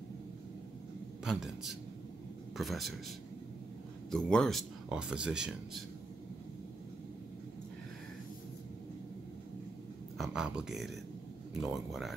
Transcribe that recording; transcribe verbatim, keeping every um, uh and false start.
Pundits, professors. The worst are physicians. I'm obligated, knowing what I